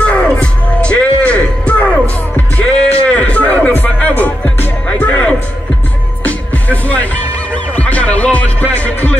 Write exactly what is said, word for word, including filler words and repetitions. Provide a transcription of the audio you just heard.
Yeah. Yeah. It's forever. Like that. It's like I got a large bag of clips.